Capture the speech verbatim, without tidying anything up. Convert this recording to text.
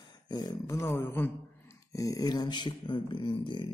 Buna uyğun eləmişik.